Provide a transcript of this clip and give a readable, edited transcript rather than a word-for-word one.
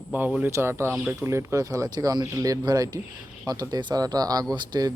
বাহুবলী চারাটা আমরা একটু লেট করে ফেলাচ্ছি, কারণ এটা লেট ভ্যারাইটি, অর্থাৎ এই চারাটা আগস্টের।